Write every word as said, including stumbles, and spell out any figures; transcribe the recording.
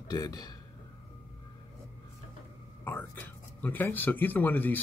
Arc. Okay, so either one of these.